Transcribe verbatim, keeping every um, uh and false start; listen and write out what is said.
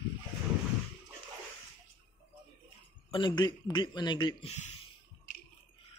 Mana grip, grip, mana grip.